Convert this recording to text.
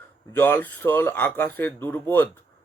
জল স্থল আকাশের দুর্বোধ।